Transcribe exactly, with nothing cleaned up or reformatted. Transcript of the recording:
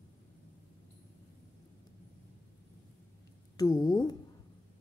two.